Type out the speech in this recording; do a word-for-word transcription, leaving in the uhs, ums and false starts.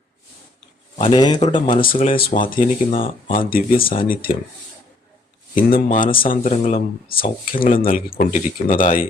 അനേകരുടെ മനസ്സുകളെ സ്വാധീനിക്കുന്ന ആ ദിവ്യ സാന്നിധ്യം ഇന്നും മാനസാന്തരങ്ങളും സൗഖ്യങ്ങളും നൽകിക്കൊണ്ടിരിക്കുന്നതായി.